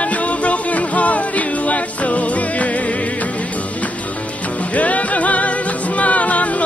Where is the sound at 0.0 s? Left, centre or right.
Left.